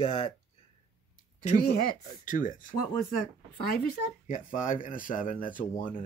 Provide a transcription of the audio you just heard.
Got 3 hits. 2 hits. What was the 5 you said? Yeah, 5 and a 7. That's a 1 and